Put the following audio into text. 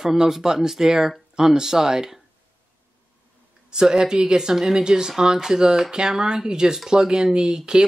From those buttons there on the side. So after you get some images onto the camera, you just plug in the cable.